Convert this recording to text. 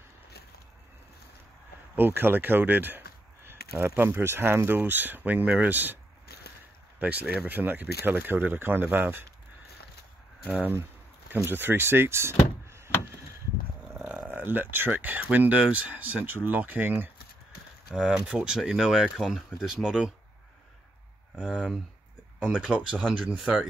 All color coded, bumpers, handles, wing mirrors, basically everything that could be color coded I kind of have. Comes with three seats, electric windows, central locking. Unfortunately no aircon with this model. On the clock's 130.